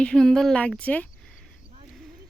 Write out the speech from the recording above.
কি সুন্দর লাগছে।